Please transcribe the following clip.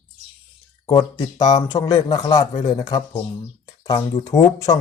กดติดตามช่องเลขนาคราชไว้เลยนะครับผมทาง YouTube ช่อง